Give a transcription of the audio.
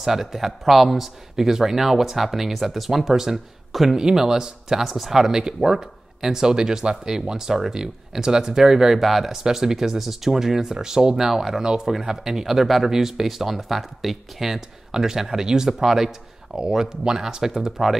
Out if they had problems, because right now what's happening is that this one person couldn't email us to ask us how to make it work. And so they just left a 1-star review. And so that's very, very bad, especially because this is 200 units that are sold now. I don't know if we're gonna have any other bad reviews based on the fact that they can't understand how to use the product or one aspect of the product.